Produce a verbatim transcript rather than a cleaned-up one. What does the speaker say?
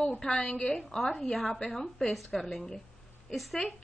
उठाएंगे और यहाँ पे हम पेस्ट कर लेंगे। इससे।